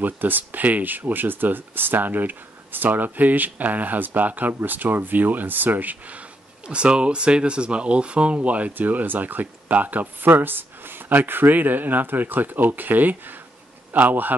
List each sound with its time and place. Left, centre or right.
0.0 s speech: right
6.7 s speech: right